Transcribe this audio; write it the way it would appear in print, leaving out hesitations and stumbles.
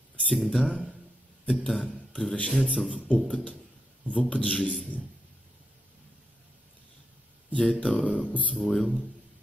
Всегда это превращается в опыт жизни. Я это усвоил.